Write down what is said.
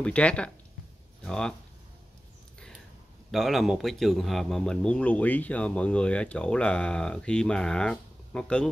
Bị trét á. Đó. Đó là một cái trường hợp mà mình muốn lưu ý cho mọi người ở chỗ là khi mà nó cấn.